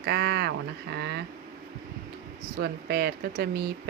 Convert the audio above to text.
9 นะคะ ส่วน 8 ก็จะมี